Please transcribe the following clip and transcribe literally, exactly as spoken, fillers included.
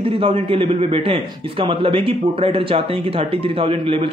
Three thousand के level पे बैठे हैं। इसका मतलब है कि पुट राइटर चाहते हैं कि thirty three thousand के लेवल।